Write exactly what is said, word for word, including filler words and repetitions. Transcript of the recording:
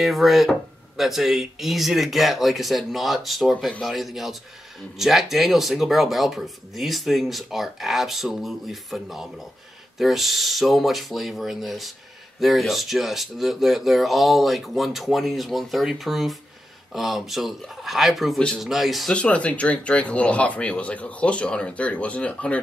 Favorite. That's a easy to get, like I said, not store pick, not anything else. Mm-hmm. Jack Daniel's Single Barrel Barrel Proof. These things are absolutely phenomenal. There is so much flavor in this. There is Yep. just, they're, they're all like one twenties, one thirty proof. Um, so high proof, which is nice. This one I think drank, drank a little hot for me. It was like close to a hundred thirty, wasn't it?